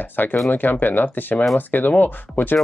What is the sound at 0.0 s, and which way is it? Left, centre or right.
Speech, left.